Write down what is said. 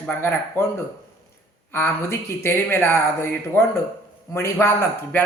ಬಂಗಾರ ಹಾಕ್ಕೊಂಡು ಆ ಮುದುಕಿ ತಲೆ ಮೇಲೆ ಅದು ಇಟ್ಕೊಂಡು ಮಣಿಗೆ ಹೋದ್ಲಂತ.